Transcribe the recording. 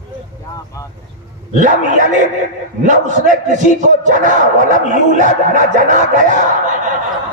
Lump यलिद, न उसने किसी को जना, वलम यूलद, न जना गया।